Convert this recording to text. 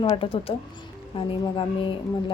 वाटत होतं. आणि मग आम्ही म्हणलं.